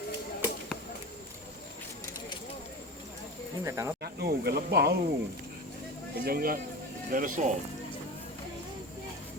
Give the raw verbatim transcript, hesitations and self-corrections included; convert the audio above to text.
Ni binatang apa? Tu, bukan lebah tu. Penyengat dinosaur.